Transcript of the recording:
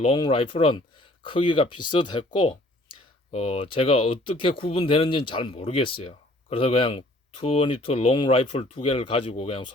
Long rifle은 크기가 비슷했고 제가 어떻게 구분되는지는 잘 모르겠어요. 그래서 그냥 22 long rifle 두 개를 가지고 그냥.